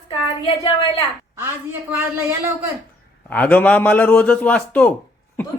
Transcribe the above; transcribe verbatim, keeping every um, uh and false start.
नमस्कार, या जेवायला. आज एक वाजला, या लवकर. अगं मा, मला रोजच वाचतो.